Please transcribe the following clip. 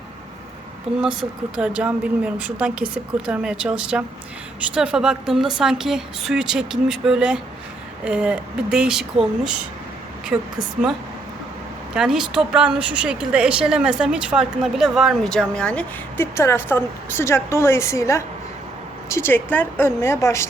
Bunu nasıl kurtaracağım bilmiyorum. Şuradan kesip kurtarmaya çalışacağım. Şu tarafa baktığımda sanki suyu çekilmiş, böyle bir değişik olmuş kök kısmı. Yani hiç toprağını şu şekilde eşelemesem hiç farkına bile varmayacağım yani. Dip taraftan sıcak dolayısıyla çiçekler ölmeye başladı.